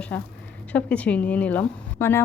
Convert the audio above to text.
সব কিছুই নিয়ে নিলাম। মানে।